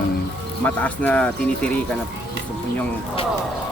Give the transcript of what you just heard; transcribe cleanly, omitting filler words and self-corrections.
Mataas na tinitirikan na gusto po niyong.